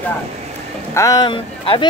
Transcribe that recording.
I've been